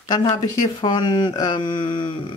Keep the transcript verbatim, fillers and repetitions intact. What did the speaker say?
Dann habe ich hier von ähm,